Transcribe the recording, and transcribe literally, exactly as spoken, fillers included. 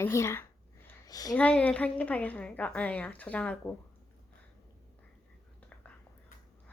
아니라. 이 사진을 편집하겠습니다. 아니야, 저장하고. 들어가고요.